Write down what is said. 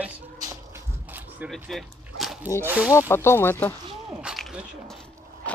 Ничего, потом это. Ну, зачем?